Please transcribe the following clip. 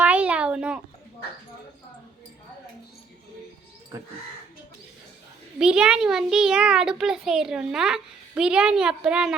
Boil ஆகணும். பிரியாணி வந்து ஏன் அடுப்பில் செய்கிறோன்னா, பிரியாணி அப்புறம்.